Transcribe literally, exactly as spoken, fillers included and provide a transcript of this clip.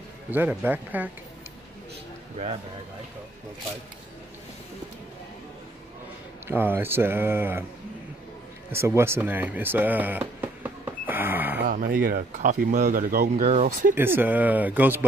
Is that a backpack? Grab bag, I thought. Look like. Oh, it's a, uh, it's a what's the name? It's a, uh, ah, man, you get a coffee mug of the Golden Girls. It's a uh, Ghostbusters.